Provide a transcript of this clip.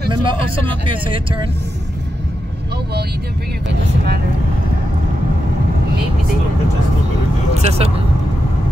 Remember how some up here say you turn? Oh well, you didn't bring your. It doesn't matter. Maybe they didn't. Say something.